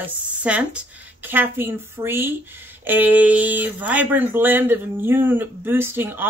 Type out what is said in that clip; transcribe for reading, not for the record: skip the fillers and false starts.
Scent, caffeine-free, a vibrant blend of immune-boosting